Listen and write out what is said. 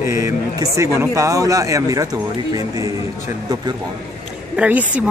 Che seguono Paola e ammiratori, quindi c'è il doppio ruolo. Bravissimo.